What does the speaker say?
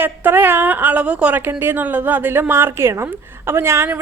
എത്രയാ അളവ് കുറയ്ക്കേണ്ടതെന്നുള്ളത് അതിൽ മാർക്ക് ചെയ്യണം. അപ്പോൾ ഞാനിവിടെ